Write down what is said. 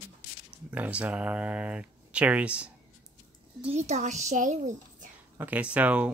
Those are cherries. These are cherries. Okay, so